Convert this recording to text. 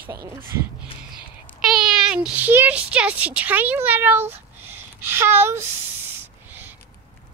Things. And here's just a tiny little house.